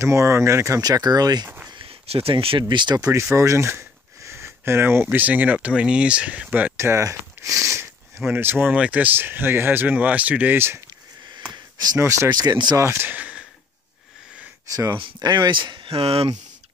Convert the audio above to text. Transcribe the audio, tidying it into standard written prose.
Tomorrow I'm going to come check early, so things should be still pretty frozen and I won't be sinking up to my knees. But when it's warm like this, like it has been the last 2 days, snow starts getting soft. So anyways,